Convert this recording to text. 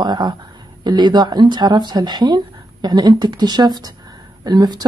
اللي إذا أنت عرفتها الحين، يعني أنت اكتشفت المفتاح.